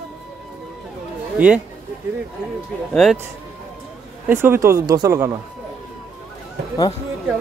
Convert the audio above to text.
ये? इसको भी तो 200 लगाना। हाँ?